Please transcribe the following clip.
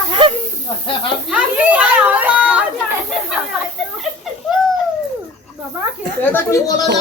বাবা। এটা কি বলা?